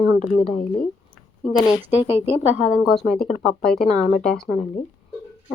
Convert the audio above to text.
ఉంటుంది డైలీ. ఇంకా నెక్స్ట్ డేకి అయితే ప్రసాదం కోసం అయితే ఇక్కడ పప్పు అయితే నానబెట్టేస్తున్నానండి.